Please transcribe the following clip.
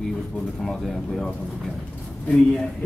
We were supposed to come out there and play hard from the beginning. Any